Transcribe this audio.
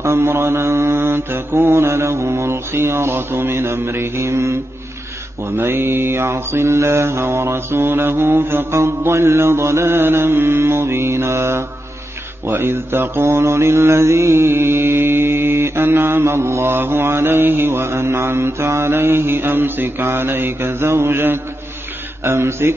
أمرا أن تكون لهم الخيرة من أمرهم، ومن يعص الله ورسوله فقد ضل ضلالا مبينا. وإذ تقول للذي أنعم الله عليه وأنعمت عليه أمسك عليك زوجك.